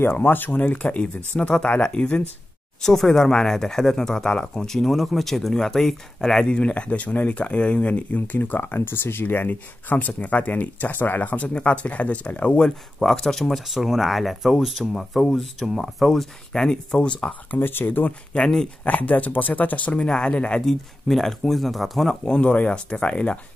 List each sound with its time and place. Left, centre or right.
0.1 s speech: left
2.8 s speech: centre
6.6 s speech: left
12.6 s speech: centre
13.7 s speech: centre
17.6 s speech: left
18.3 s speech: centre
18.9 s speech: left
20.1 s speech: centre
20.6 s speech: centre
22.2 s speech: left